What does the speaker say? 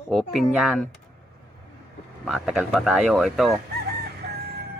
Open yan. Matagal pa tayo. Ito.